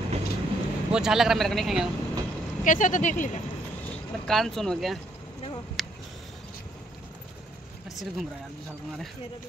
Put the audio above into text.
बहुत झाल लग रहा है मेरे को, नहीं खाएंगे। कैसे होता देख लीजिए। मेरा कान सुन हो गया। देखो। और सिर घूम रहा है यार झाल मारे। मेरा भी।